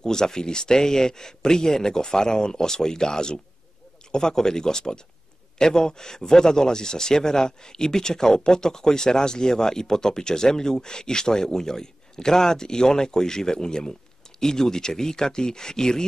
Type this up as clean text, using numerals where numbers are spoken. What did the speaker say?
Za Filisteje prije nego faraon osvoji Gazu. Ovako veli Gospod. Evo, voda dolazi sa sjevera i bit će kao potok koji se razlijeva i potopit će zemlju i što je u njoj, grad i one koji žive u njemu. I ljudi će vikati i